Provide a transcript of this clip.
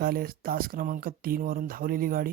तास क्रमांक 3वरून धावलेली गाडी.